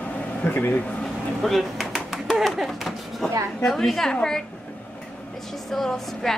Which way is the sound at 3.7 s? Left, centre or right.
Centre.